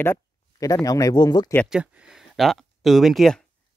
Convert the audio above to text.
Cái đất nhà ông này vuông vức thiệt chứ. Đó, từ bên kia.